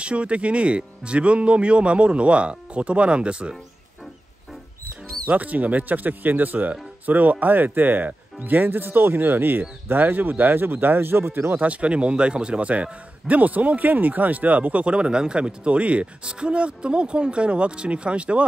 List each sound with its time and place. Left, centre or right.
0.0 s a man's voice: right
5.3 s speech: right
11.6 s a man's voice: right